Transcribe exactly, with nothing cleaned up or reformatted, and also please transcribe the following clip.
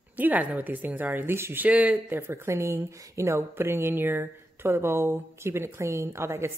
You guys know what these things are. At least you should. They're for cleaning, you know, putting in your toilet bowl, keeping it clean, all that good stuff.